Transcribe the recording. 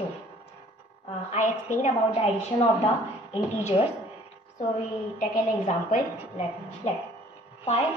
I explained about the addition of the integers. So we take an example. Let 5.